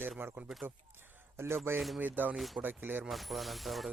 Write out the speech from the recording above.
Clear ಮಾಡ್ಕೊಂಡ್ಬಿಟ್ಟು ಅಲ್ಲಿ ಒಬ್ಬ ಎನಿಮಿ ಇದ್ದ, ಅವನಿಗೆ ಕೂಡ ಕ್ಲಿಯರ್ ಮಾಡ್ಕೊಳ್ಳೋಣ ಅಂತ.